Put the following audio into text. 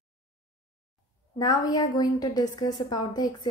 Now we are going to discuss about the